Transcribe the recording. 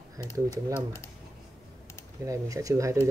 24.5 à. Cái này mình sẽ trừ 24.